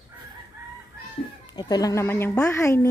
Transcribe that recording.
Ito lang naman yung bahay ni.